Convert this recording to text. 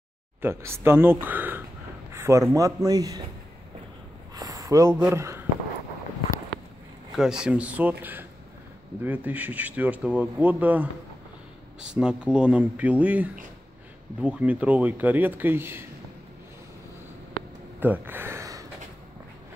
Так, станок форматный, Felder К700 2004 года с наклоном пилы, двухметровой кареткой. Так.